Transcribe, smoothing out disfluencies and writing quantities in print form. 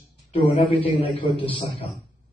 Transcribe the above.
Doing everything they could to suck up.